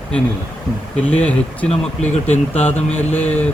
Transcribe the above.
ಏನಿಲ್ಲ. ಇಲ್ಲಿಯ ಹೆಚ್ಚಿನ ಮಕ್ಕಳಿಗೆ 10th ಆದ ಮೇಲೆ.